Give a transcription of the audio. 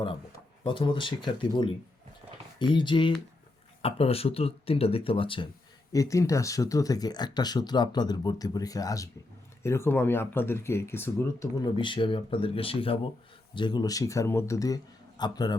করাবো। প্রথমত শিক্ষার্থী বলি, এই যে আপনারা সূত্র তিনটা দেখতে পাচ্ছেন, এই তিনটা সূত্র থেকে একটা সূত্র আপনাদের ভর্তি পরীক্ষায় আসবে। এরকম আমি আপনাদেরকে কিছু গুরুত্বপূর্ণ বিষয় আমি আপনাদেরকে শিখাবো, যেগুলো শিখার মধ্য দিয়ে আপনারা।